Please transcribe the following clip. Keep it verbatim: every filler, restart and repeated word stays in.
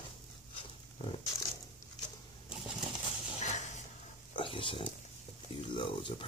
Alright. Like I said, you loads of